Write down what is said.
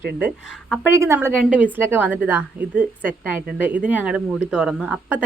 അപ്പോഴേക്കും നമ്മൾ 2 വിസിലൊക്കെ വന്നിട്ട് ഇതാ ഇത് സെറ്റായിട്ടുണ്ട്. ഇതിനെ അങ്ങോട്ട് മൂടി തുറന്ന് അപ്പം.